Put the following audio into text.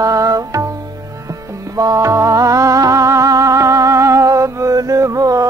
बाबुल।